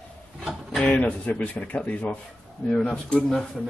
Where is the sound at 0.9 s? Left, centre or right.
Left.